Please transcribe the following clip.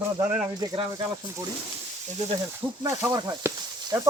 আপনারা জানেন আমি যে গ্রামে কালেকশন করি, এই যে দেখেন শুকনা খাবার খায় এত।